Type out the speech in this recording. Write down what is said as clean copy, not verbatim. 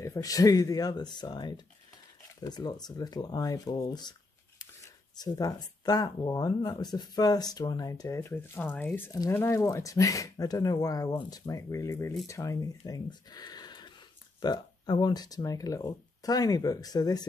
If I show you the other side, there's lots of little eyeballs. So that's that one. That was the first one I did with eyes. And then I wanted to make, I don't know why I want to make really, really tiny things, but I wanted to make a little tiny book. So this